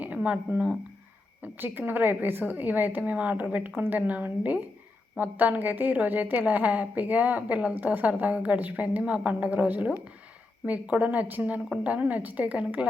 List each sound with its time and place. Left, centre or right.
0.0 s speech: centre
1.4 s a woman's voice: right